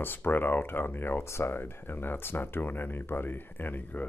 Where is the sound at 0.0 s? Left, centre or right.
Left.